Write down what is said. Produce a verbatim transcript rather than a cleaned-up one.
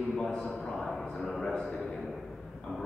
By surprise and arrested him and